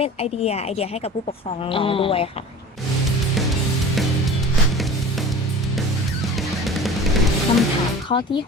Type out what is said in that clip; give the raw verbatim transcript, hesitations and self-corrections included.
เป็นไอเดียไอเดียให้กับผู้ปกครองน้องๆด้วยค่ะ คำถามข้อที่